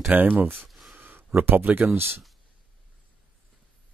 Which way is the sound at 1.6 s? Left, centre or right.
Right.